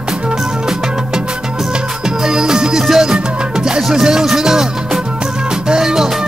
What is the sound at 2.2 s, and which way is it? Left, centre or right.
Music, centre.